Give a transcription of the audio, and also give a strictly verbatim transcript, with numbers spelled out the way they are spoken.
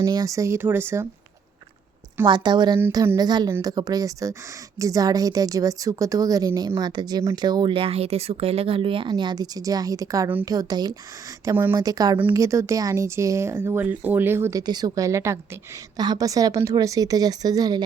आणि असंही थोडंसं वातावरण थंड झाल्यानंतर कपडे जास्त जे जाड आहे ते अजिबात सुकत वगैरे नाही. मग आता जे म्हटलं ओले आहे ते सुकायला घालूया आणि आधीचे जे आहे ते काढून ठेवता येईल, त्यामुळे मग ते काढून घेत होते आणि जे वल ओले होते ते सुकायला टाकते. तर हा पसारा पण थोडंसं इथं जास्त झालेला.